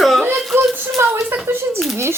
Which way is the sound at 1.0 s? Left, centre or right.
Right.